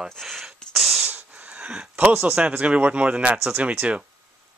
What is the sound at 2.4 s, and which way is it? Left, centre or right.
Speech, right.